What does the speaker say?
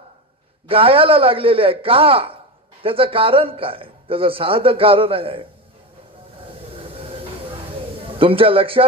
गायाला लागलेली आहे. का? त्याचं कारण काय? त्याचं साधं कारण आहे. तुमच्या लक्षात.